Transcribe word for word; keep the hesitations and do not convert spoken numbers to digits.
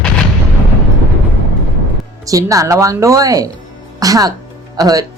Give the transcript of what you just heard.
ฉินหนานระวังด้วย หักเออ